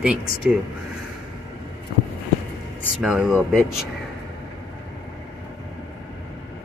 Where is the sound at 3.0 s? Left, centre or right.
Centre.